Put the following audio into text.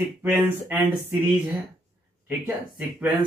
Sequence and series है, ठीक है, सीक्वेंस।